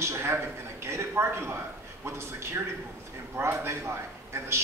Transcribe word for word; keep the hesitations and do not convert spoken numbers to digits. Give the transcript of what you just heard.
Should happen in a gated parking lot with a security booth in broad daylight and the.